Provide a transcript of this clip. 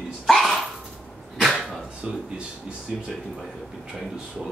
So it seems that he might have been trying to swallow.